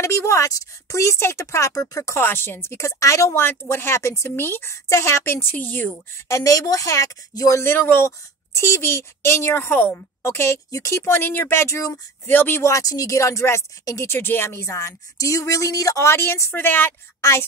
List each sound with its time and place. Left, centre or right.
0.0 s speech: left
2.1 s speech: left
4.4 s speech: left
6.1 s speech: left
7.7 s speech: left
12.3 s speech: left
12.7 s speech: left
16.1 s a woman's voice: left